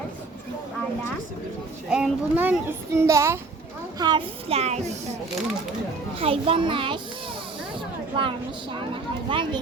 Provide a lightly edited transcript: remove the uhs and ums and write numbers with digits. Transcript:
Çocuklarla. Bunların üstünde harfler, hayvanlar varmış, yani hayvan.